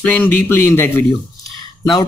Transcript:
Explained deeply in that video. Now.